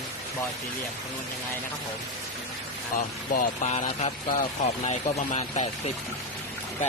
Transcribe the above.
บ่อสี่เหลี่ยมคำนวณยังไงนะครับผม บ่อปลานะครับ ก็ขอบในก็ประมาณ 80